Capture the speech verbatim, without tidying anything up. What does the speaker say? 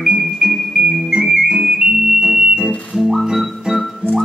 (no speech)